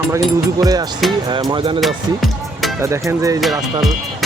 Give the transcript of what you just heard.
আমরা কিন্তু উজু করে আসছি, ময়দানে যাচ্ছি। তা দেখেন যে এই যে রাস্তার